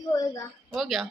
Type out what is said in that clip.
होएगा। हो गया।